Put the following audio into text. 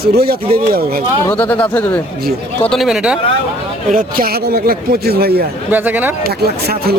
রোজ রাতে দিয়ে যাবে ভাই। রোজাতে দাঁত হয়ে যাবে। জি। কত নেবেন এটা? এটা চা দাম 1,25,000 ভাইয়া। বেচা কেনা? 1,07,000 হলে।